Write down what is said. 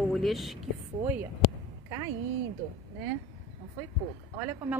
Folhas que foi, ó, caindo, né? Não foi pouca. Olha como ela.